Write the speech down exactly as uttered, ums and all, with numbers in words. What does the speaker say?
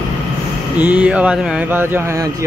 一一二八这边一八九航向。